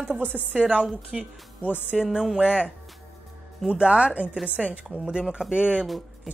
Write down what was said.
Você ser algo que você não é. Mudar é interessante, como mudei meu cabelo.